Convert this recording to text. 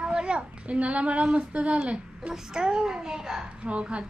इनाला मला मस्त झालंय. मस्त. हो, खात.